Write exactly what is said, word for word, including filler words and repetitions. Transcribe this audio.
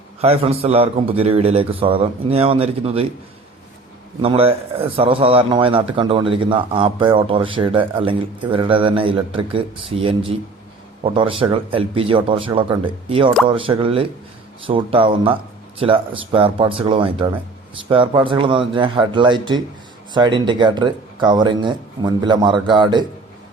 Hi friends, എല്ലാവർക്കും പുതിയൊരു വീഡിയോയിലേക്ക് സ്വാഗതം. ഇന്ന് ഞാൻ വന്നിരിക്കുന്നത് നമ്മുടെ സർവ്വസാധാരണമായി നാട്ടിൽ കണ്ടുകൊണ്ടിരിക്കുന്ന ആപ്പേ ഓട്ടോറിക്ഷയുടെ അല്ലെങ്കിൽ ഇവരുടെ തന്നെ electric C N G ഓട്ടോറിക്ഷകൾ, L P G ഓട്ടോറിക്ഷകളൊക്കെ ഉണ്ട്. ഈ ഓട്ടോറിക്ഷകളിൽ സൂട്ടാവുന്ന ചില സ്പെയർ പാർട്സുകളുമായിട്ടാണ്. സ്പെയർ പാർട്സുകൾ എന്ന് പറഞ്ഞാൽ headlight, side indicator, covering, മുൻപിലെ മർഗാഡ്.